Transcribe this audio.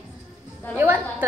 You want